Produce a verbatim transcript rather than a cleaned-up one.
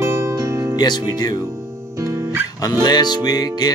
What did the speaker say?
Yes, we do. Unless we get